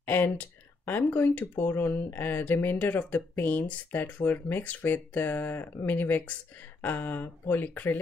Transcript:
And I'm going to pour on a remainder of the paints that were mixed with the Minwax Polycrylic.